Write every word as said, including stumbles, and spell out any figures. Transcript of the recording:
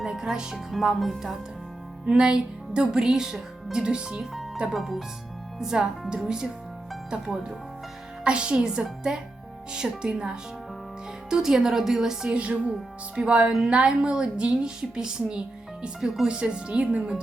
Найкращих маму і тата, найдобріших дідусів та бабусь, за друзів та подруг, а ще й за те, що ти наша. Тут я народилася і живу, співаю наймелодійніші пісні і спілкуюся з рідними.